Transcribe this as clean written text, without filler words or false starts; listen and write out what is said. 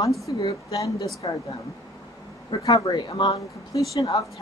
Amongst the group, then discard them. Recovery. Among completion of